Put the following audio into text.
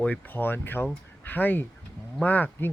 อวยพรเขาให้มากยิ่ง